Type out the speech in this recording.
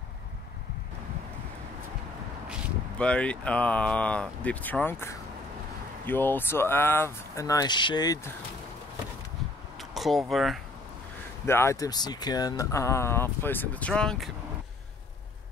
Very deep trunk. You also have a nice shade to cover the items you can place in the trunk.